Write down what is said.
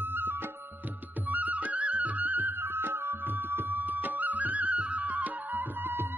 (no speech)